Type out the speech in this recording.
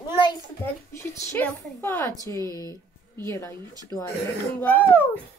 Noi suntem. Și ce face el aici? Doarme cumva?